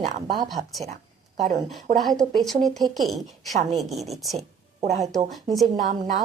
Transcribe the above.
না বা ভাবছে না, কারণ ওরা হয়তো পেছনে থেকেই সামনে এগিয়ে দিচ্ছে। ওরা হয়তো নিজের নাম না।